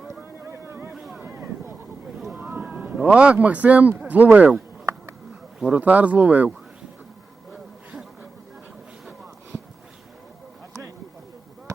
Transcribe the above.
Ох, Максим зловив. Воротар зловив.